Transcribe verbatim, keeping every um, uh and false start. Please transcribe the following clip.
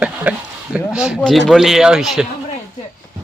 જી બોલી એ આવી છે.